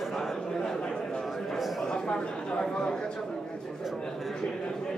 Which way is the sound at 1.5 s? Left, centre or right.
Centre.